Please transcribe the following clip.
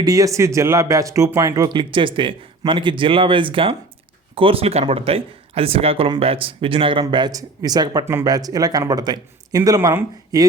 DSC జిల్లా batch 2.0 click చేస్తే మనకి జిల్లా వైజ్గా కోర్సులు కనబడతాయి. అది Srikakulam batch, Vizianagaram batch, Visakhapatnam batch ఇలా కనబడతాయి. ఇందులో మనం ఏ